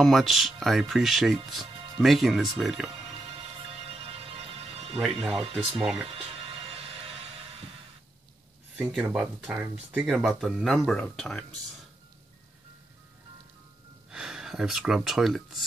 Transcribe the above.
Much I appreciate making this video right now at this moment. Thinking about the times, thinking about the number of times I've scrubbed toilets.